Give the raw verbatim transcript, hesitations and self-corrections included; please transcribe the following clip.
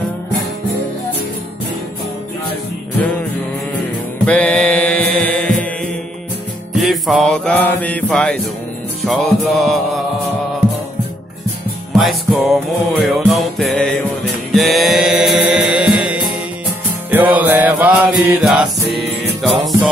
Um bem que falta me faz um xodó, mas como eu não tenho ninguém, eu levo a vida assim tão só.